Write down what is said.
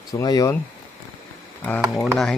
So ngayon, ang unahin